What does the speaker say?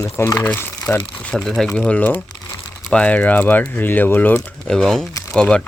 Compressor তার সাথে থাকবে হলো পায়ের rubber, relay load এবং কভার।